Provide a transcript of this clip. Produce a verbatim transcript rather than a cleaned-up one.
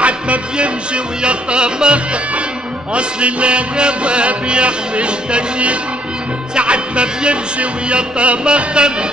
ما بيمشي ويتمخطر، أصل الغابة بيعمل تكييف. ساعة ما بيمشي ويتمخطر.